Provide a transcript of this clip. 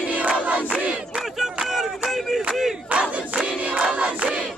والله نجيب. معتقل قديم يزيد. فرض تجيني والله نجيب.